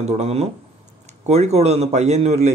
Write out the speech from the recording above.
തുടങ്ങുന്നു. കോഴിക്കോട് നിന്ന് പയ്യന്നൂരിലേക്ക്.